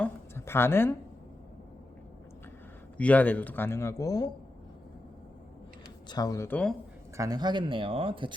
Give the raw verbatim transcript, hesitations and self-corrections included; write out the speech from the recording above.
자, 반은 위아래로도 가능하고 좌우로도 가능하겠네요. 대충.